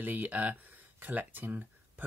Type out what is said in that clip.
Collecting.